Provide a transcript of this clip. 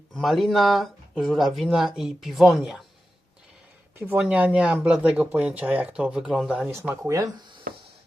Malina, żurawina i piwonia. Piwonia, nie mam bladego pojęcia, jak to wygląda, ani smakuje.